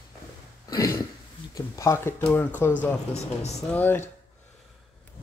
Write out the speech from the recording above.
You can pocket door and close off this whole side.